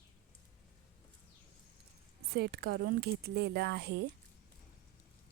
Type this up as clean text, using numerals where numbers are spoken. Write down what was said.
Set करून घेतलेलं आहे.